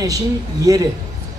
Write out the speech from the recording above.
Güneşin yeri.